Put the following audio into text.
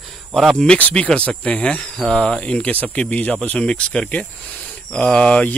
और आप मिक्स भी कर सकते हैं इनके सबके बीज आपस में मिक्स करके। ये।